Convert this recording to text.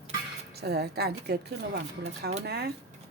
สถานการณ์ที่เกิดขึ้นระหว่างคุณและเขานะ